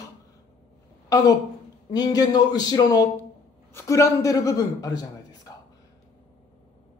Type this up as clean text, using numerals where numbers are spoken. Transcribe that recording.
人間の後ろの膨らんでる部分あるじゃないですか。